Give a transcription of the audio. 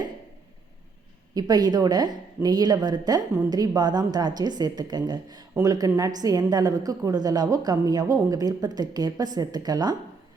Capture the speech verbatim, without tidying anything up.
இப்போ இதோட நெய்யில் வறுத்த முந்திரி, பாதாம், திராட்சையை சேர்த்துக்கங்க. உங்களுக்கு நட்ஸ் எந்த அளவுக்கு கூடுதலாகவோ கம்மியாகவோ உங்கள் விருப்பத்துக்கேற்ப சேர்த்துக்கலாம்.